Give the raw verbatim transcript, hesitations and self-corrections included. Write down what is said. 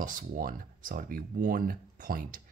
Plus one. So it'd be one point.